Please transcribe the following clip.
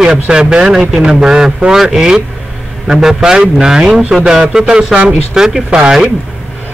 We have 7, item number 4, 8, number 5, 9. So the total sum is 35.